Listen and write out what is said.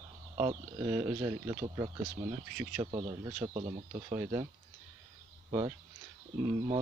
Özellikle toprak kısmını küçük çapalarla çapalamakta fayda var.